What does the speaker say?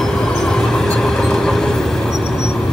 (no speech)